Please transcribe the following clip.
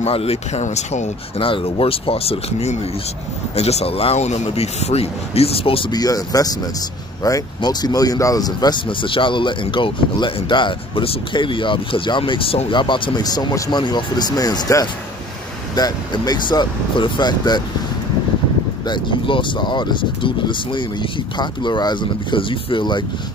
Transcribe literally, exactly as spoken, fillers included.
Out of their parents' home and out of the worst parts of the communities and just allowing them to be free. These are supposed to be your investments, right? Multi-million dollars investments that y'all are letting go and letting die. But it's okay to y'all because y'all make so y'all about to make so much money off of this man's death that it makes up for the fact that that you lost the artist due to this lien, and you keep popularizing it because you feel like